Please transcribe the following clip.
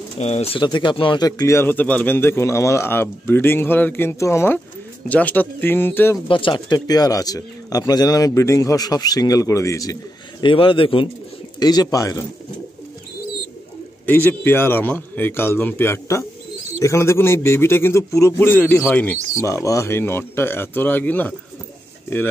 সেটা থেকে আপনারা অনেকটা ক্লিয়ার হতে পারবেন। দেখুন আমার ব্রিডিং ঘরের কিন্তু আমার জাস্ট আর 3টে বা 4টে পেয়ার আছে। আপনারা জানেন আমি ব্রিডিং ঘর সব সিঙ্গেল করে দিয়েছি। এবারে দেখুন এই যে পায়রা, এই যে পেয়ার আমার, এই কালদম পেয়ারটা, এখানে দেখুন এই বেবিটা কিন্তু পুরোপুরি রেডি হয়নি। বাবা, এই নটটা এত রাগি না, এর।